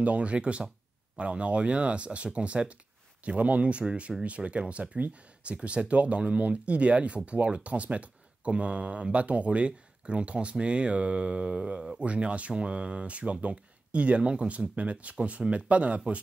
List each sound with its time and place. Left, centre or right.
0.0 s speech: right